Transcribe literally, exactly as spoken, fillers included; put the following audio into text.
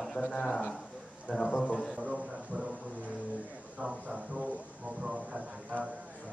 ด้านหน้า นะครับพระสงฆ์ร่วมกันพนมมือน้อมสาธุพร้อมๆกันนะครับ